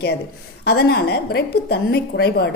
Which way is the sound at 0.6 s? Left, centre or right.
Left.